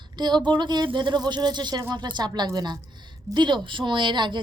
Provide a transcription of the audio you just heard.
ঠিক ও বললো কি ভেতরে বসে রয়েছে সেরকম একটা চাপ লাগবে না, দিল সময়ের আগে।